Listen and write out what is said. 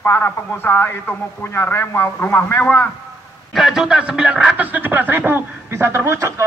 Para pengusaha itu mempunyai rumah mewah. 3.917.000 bisa terwujud.